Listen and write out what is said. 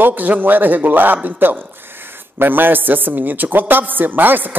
Que já não era regulado, então. Mas, Márcia, essa menina, deixa eu contar pra você. Márcia,